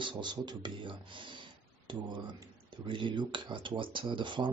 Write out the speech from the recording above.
Also to really look at what the farm.